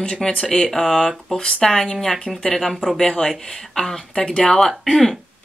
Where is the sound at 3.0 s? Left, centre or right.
Centre.